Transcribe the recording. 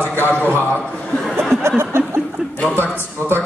Říká Kohák. No tak.